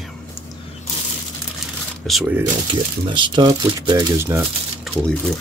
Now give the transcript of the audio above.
This way they don't get messed up. Which bag is not totally